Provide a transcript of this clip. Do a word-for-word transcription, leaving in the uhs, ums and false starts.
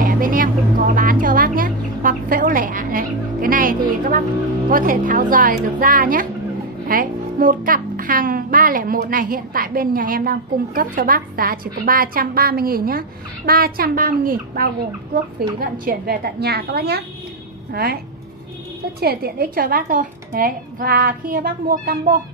Bên em cũng có bán cho bác nhé, hoặc phễu lẻ. Đấy, cái này thì các bác có thể tháo rời được ra nhé. Đấy, một cặp hàng ba không một này hiện tại bên nhà em đang cung cấp cho bác giá chỉ có ba trăm ba mươi nghìn nhá. ba trăm ba mươi nghìn bao gồm cước phí vận chuyển về tận nhà các bác nhé. Đấy, rất là tiện ích cho bác thôi. Đấy, và khi bác mua combo.